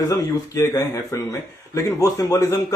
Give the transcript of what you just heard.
Use किए गए हैं फिल्म में, लेकिन वो सिंबोलिज्म का।